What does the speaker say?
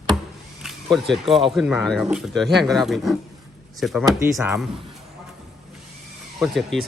พ่นเสร็จก็เอาขึ้นมาเลยครับจะแห้งแล้วครับนี่ เสร็จประมาณตี 3พ่นเสร็จตี